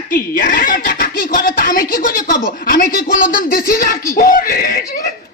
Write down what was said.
কি, হ্যাঁ? এত টাকা কি করে তা আমি কি করে কব? আমি কি কোনোদিন দিছি নাকি? ওরে!